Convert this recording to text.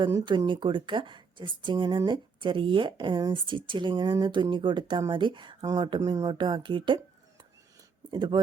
ഒന്ന് തുന്നി കൊടുക്കുക. ജസ്റ്റ് ഇങ്ങനെ ഒന്ന് ചെറിയ സ്റ്റിച്ചിൽ ഇങ്ങനെ ഒന്ന് തുന്നി കൊടുത്താൽ മതി, അങ്ങോട്ടും ഇങ്ങോട്ടും ആക്കിയിട്ട്. ഇതുപോലെ.